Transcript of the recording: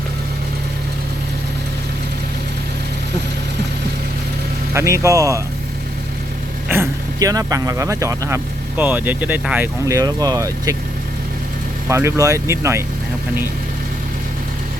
คันนี้ก็ เกี่ยวหน้าปังแล้วก็มาจอดนะครับ ก็เดี๋ยวจะได้ถ่ายของเหลวแล้วก็เช็ค ความเรียบร้อยนิดหน่อยนะครับคันนี้